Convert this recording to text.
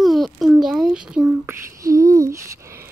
And there's some peace.